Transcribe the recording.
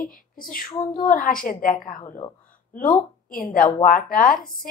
কিছু সুন্দর হাঁসের দেখা হলো। Look in the water.